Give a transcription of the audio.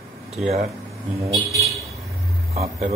Tear, মুদ, apple.